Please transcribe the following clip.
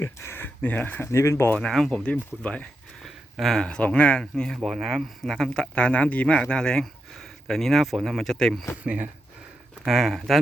นี่ฮะนี่เป็นบ่อน้ำผมที่ผมขุดไว้ สองงานนี่บ่อน้ำน้ำตาน้ำดีมากหน้าแรง แต่นี้หน้าฝนนะมันจะเต็มนี่ฮะ ด้าน